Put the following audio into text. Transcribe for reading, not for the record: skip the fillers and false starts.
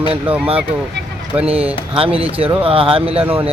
గవర్నమెంట్లో మాకు కొన్ని హామీలు ఇచ్చారు. ఆ హామీలను.